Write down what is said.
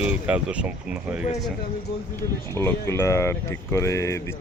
কাজও সম্পূর্ণ হয়ে গেছে, ব্লকগুলা ঠিক করে।